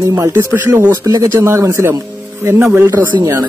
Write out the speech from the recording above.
ഈ multi special ഹോസ്പിറ്റലൊക്കെ ചെന്നാൽ മനസ്സിലാവും എന്നാ വെൽ ഡ്രസ്സിംഗ് ആണ്.